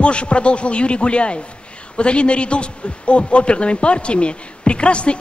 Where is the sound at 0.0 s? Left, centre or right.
Left.